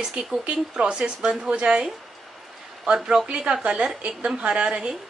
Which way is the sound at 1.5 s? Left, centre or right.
Right.